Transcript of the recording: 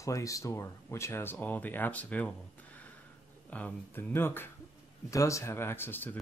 Play Store, which has all the apps available. The Nook does have access to the